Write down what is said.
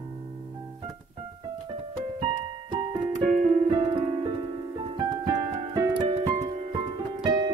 (no speech)